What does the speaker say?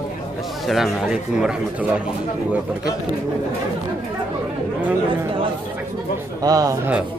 Asalaamu calaykum waraxmatullaahi wabarakaatu.